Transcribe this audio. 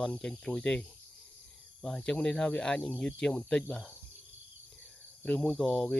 ន់ចេញត្រួយទេបាទអញ្ចឹងមានន័យថាវាអាចនឹងយឺតជាងបន្តិចបាទឬមួយក៏វា។